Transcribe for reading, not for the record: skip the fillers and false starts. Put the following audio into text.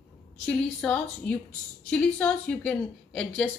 Chili sauce. Chili sauce you can adjust.